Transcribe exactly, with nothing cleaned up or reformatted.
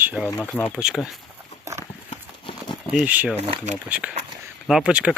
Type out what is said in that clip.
Ще одна кнопочка. І ще одна кнопочка. Кнопочка.